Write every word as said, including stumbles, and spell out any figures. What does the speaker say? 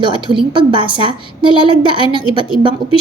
At huling pagbasa na lalagdaan ng iba't ibang opisyal.